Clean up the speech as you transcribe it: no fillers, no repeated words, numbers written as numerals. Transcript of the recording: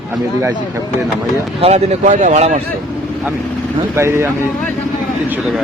আমি এদিকে আইসি খেপলে নামাইয়া। সারাদিনে কয়টা ভাড়া মারছো? আমি বাইরে আমি 300 টাকা।